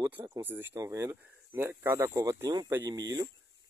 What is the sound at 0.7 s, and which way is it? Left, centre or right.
A man's voice, right.